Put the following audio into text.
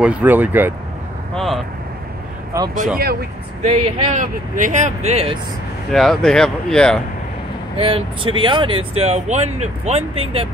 Was really good. Huh. But So. Yeah, they have this. Yeah, they have, yeah. And to be honest, one thing that